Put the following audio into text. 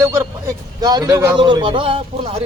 लवकर एक गाडी लवकर लवकर पाठवा पूर्ण.